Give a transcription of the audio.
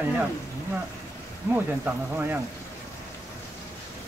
一下，那目前长得什么样子？